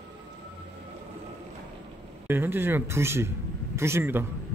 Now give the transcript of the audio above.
네, 현재 시간 2시, 2시입니다.